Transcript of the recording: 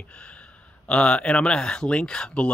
And I'm going to link below.